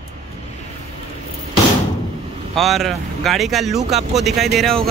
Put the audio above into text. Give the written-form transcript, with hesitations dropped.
और गाड़ी का लुक आपको दिखाई दे रहा होगा।